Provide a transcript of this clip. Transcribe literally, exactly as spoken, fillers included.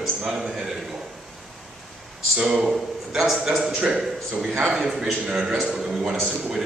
It's not in the head anymore. So that's, that's the trick. So we have the information in our address book, and we want a simple way to